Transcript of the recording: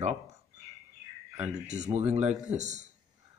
Up, and it is moving like this.